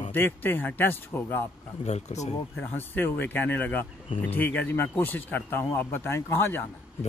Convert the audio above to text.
देखते हैं, टेस्ट होगा आपका। तो वो फिर हंसते हुए कहने लगा कि ठीक है जी, मैं कोशिश करता हूँ, आप बताएं कहाँ जाना है।